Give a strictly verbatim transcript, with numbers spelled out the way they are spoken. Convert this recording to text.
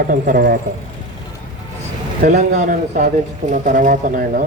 తర్వాత, తెలంగాణను సాధించుకున్న తర్వాతనైనా.